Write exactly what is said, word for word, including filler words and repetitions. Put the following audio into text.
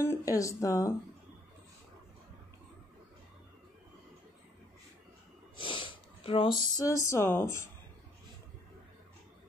Is the process of.